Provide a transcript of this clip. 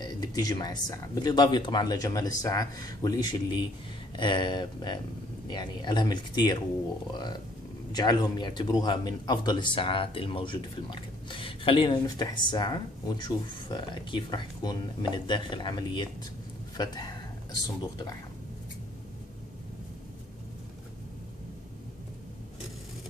اللي بتيجي مع الساعة، بالإضافة طبعا لجمال الساعة والإشي اللي يعني ألهم الكثير وجعلهم يعتبروها من أفضل الساعات الموجودة في ال market. خلينا نفتح الساعة ونشوف كيف راح تكون من الداخل عملية فتح الصندوق تبعها.